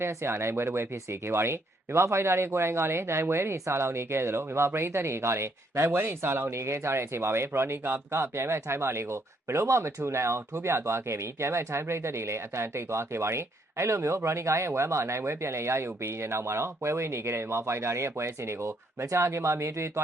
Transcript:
တက်စရာနိုင်ပွဲတစ်ပွဲဖြစ်စေခဲ့ပါတယ်။မြန်မာဖိုက်တာတွေကိုယ်တိုင်ကလည်းနိုင်ပွဲတွေဆာလောင်နေခဲ့သလိုမြန်မာပရိသတ်တွေကလည်းနိုင်ပွဲတွေဆာလောင်နေခဲ့ကြတဲ့အချိန်မှာပဲ Veronica ကပြိုင်ဘက်ထိုင်းမလေးကိုဘလို့မှမထူနိုင်အောင်ထိုးပြသွားခဲ့ပြီးပြိုင်ဘက်ထိုင်းပရိသတ်တွေလည်းအတန်တိတ်သွားခဲ့ပါတယ်။အဲ့လိုမျိုး Veronica ရဲ့ဝမ်းမှာနိုင်ပွဲပြန်လည်ရယူပြီးတဲ့နောက်မှာတော့ပွဲဝေးနေခဲ့တဲ့မြန်မာဖိုက်တာတွေရဲ့ပွဲစဉ်တွေကိုမကြာခင်မှာမြင်တွေ့သွား